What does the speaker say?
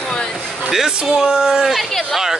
This one. All right.